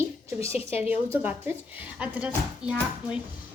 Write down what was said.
Żebyście chcieli ją zobaczyć. A teraz ja mój.